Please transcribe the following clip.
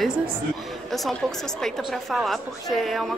Coisas. Eu sou um pouco suspeita pra falar porque é uma